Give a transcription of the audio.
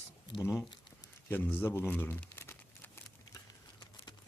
Bunu yanınızda bulundurun.